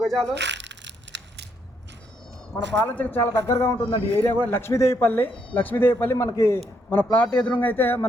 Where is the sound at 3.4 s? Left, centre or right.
Left.